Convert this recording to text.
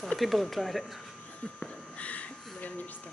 People have tried it. Lay on your stomach.